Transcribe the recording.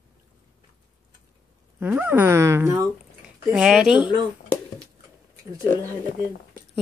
Now, Ready? To blow. It will hide again.